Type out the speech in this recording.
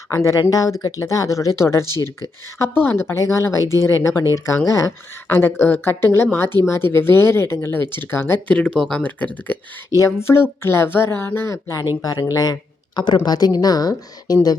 அந்த 2வது கட்டில் தான் அதனுடைய தொடர்ச்சி இருக்குது. அப்போது அந்த பழையகால வைத்தியர் என்ன பண்ணியிருக்காங்க, அந்த கட்டுங்களை மாற்றி மாற்றி வெவ்வேறு இடங்களில் வச்சுருக்காங்க, திருடு போகாமல் இருக்கிறதுக்கு. எவ்வளோ கிளவரான பிளானிங் பாருங்களேன். அப்புறம் பார்த்திங்கன்னா இந்த.